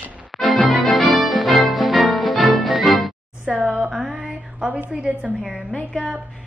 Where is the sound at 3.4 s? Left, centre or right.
Right.